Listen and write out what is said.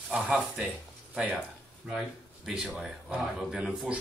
I have to pay it. Right. Basically, or there'll be an enforcement.